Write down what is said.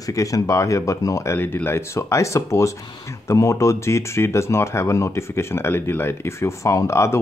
Notification bar here, but no LED light. So I suppose the Moto G3 does not have a notification LED light. If you found other